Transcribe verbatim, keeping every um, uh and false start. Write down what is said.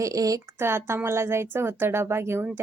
एक. तर आता मला जायचं होतं डबा घेऊन.